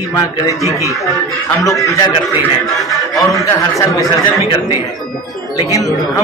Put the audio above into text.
माँ गणेश जी की हम लोग पूजा करते हैं और उनका हर साल विसर्जन भी करते हैं, लेकिन हम।